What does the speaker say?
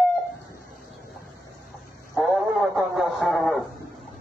Değerli vatandaşlarımız,